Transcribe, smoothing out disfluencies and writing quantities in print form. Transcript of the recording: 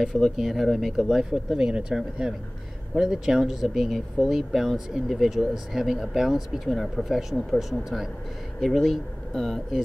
We're looking at how do I make a life worth living in retirement with having. One of the challenges of being a fully balanced individual is having a balance between our professional and personal time. It really is.